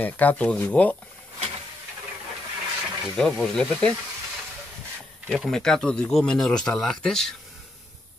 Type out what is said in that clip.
Κάτω οδηγό. Εδώ, όπως βλέπετε, έχουμε κάτω οδηγό με νεροσταλάχτες.